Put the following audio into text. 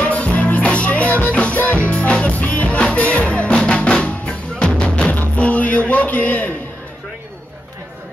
There is the shape of the being I fear. And I'm fully awoken.